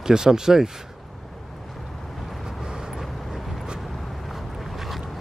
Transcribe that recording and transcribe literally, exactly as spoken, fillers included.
Guess I'm safe.